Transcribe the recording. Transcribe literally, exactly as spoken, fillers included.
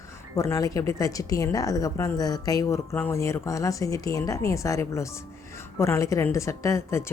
ஒரு நாளைக்கு அப்படியே தைச்சிட்டீங்கன்னா அதுக்கப்புறம் அந்த கை ஒர்க்கெலாம் கொஞ்சம் இருக்கும், அதெல்லாம் செஞ்சிட்டீங்கன்னா நீங்கள் சாரி ப்ளவுஸ் ஒரு நாளைக்கு ரெண்டு சட்டை தைச்சி.